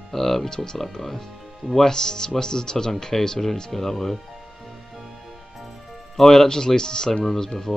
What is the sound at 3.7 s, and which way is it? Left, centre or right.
Speech, centre.